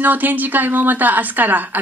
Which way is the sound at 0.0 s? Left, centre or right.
Right.